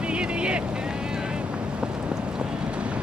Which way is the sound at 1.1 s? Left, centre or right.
Centre.